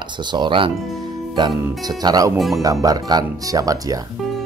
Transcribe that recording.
Seseorang dan secara umum menggambarkan siapa dia.